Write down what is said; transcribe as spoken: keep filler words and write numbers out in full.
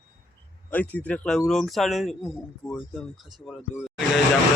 અહીંથી ત્રેકડા wrong side ઊભું હોય તમે ખાસી વાર જોવે. ગાઈઝ, આપણે.